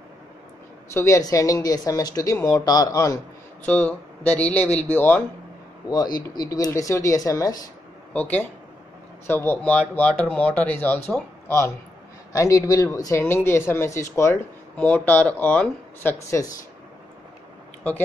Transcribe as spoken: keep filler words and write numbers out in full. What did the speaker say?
So we are sending the S M S to the motor on. So the relay will be on, it, it will receive the S M S. Okay, so water motor is also on, and it will sending the S M S is called motor on success. Okay.